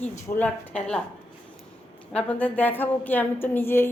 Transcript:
কি ঝোলার ঠেলা, আপনাদের দেখাবো কি, আমি তো নিজেই।